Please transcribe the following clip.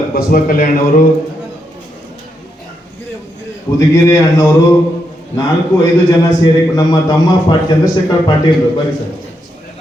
ಬಸವ ಕಲ್ಯಾಣ್ ಅವರು, ಉದಗಿರೆ ಅಣ್ಣವರು, 4-5 ಜನ ಸೇರಿ ನಮ್ಮ ತಮ್ಮ ಚಂದ್ರಶೇಖರ್ ಪಾಟೀಲ್, ಬರ್ರಿ ಸರ್.